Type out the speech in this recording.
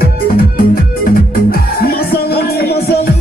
Masalım masalım.